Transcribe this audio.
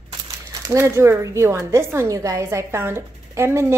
I'm gonna do a review on this one, you guys. I found M&M.